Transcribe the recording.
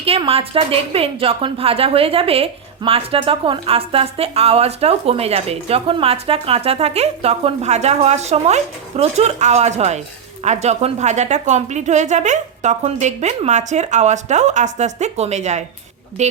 মাছটা দেখবেন যখন ভাজা হয়ে যাবে, মাছটা তখন আস্তে আস্তে আওয়াজটাও কমে যাবে। যখন মাছটা কাঁচা থাকে তখন ভাজা হওয়ার সময় প্রচুর আওয়াজ হয়, আর যখন ভাজাটা কমপ্লিট হয়ে যাবে তখন দেখবেন মাছের আওয়াজটাও আস্তে আস্তে কমে যায়।